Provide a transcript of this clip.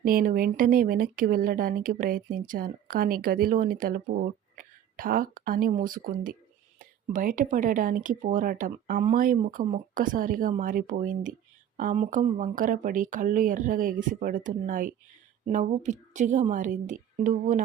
నేను వెంటనే వెనక్కి వెళ్ళడానికి ప్రయత్నించాను. కానీ గదిలోని తలుపు ఠాక్ అని మూసుకుంది. బయటపడడానికి పోరాటం. అమ్మాయి ముఖం ఒక్కసారిగా మారిపోయింది. ఆ ముఖం వంకరపడి కళ్ళు ఎర్రగా ఎగిసిపడుతున్నాయి. నవ్వు పిచ్చిగా మారింది. నువ్వు.